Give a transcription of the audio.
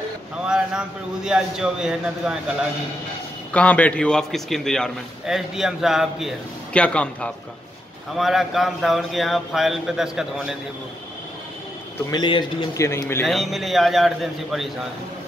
हमारा नाम प्रभुदयाल चौबे है, नदगांव कला की। कहाँ बैठी हो आप, किसके इंतजार में? SDM साहब की है। क्या काम था आपका? हमारा काम था उनके यहाँ फाइल पे दस्तखत होने थे वो। तो मिले SDM के नहीं मिले? नहीं मिले, आज 8 दिन से परेशान है।